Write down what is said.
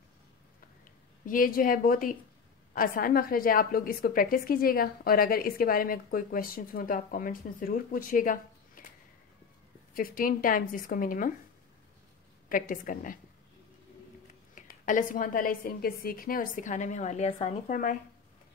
ये जो है बहुत ही आसान मखरज है, आप लोग इसको प्रैक्टिस कीजिएगा और अगर इसके बारे में कोई क्वेश्चन हो तो आप कमेंट्स में ज़रूर पूछिएगा। 15 टाइम्स इसको मिनिमम प्रैक्टिस करना है। अल्लाह सुब्हान तआला इस इल्म के सीखने और सिखाने में हमारे लिए आसानी फरमाए।